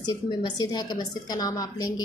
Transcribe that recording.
मस्जिद है कि मस्जिद का नाम आप लेंगे।